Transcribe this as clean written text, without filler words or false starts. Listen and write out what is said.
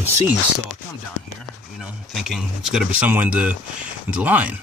See, so I come down here, you know, thinking it's got to be somewhere in the line.